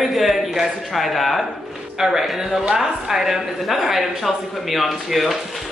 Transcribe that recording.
Very good, you guys should try that. All right, and then the last item is another item Chelsea put me on to.